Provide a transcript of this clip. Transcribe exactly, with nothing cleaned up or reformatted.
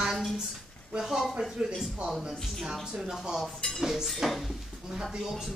And we're halfway through this Parliament now, two and a half years in, and we had the autumn.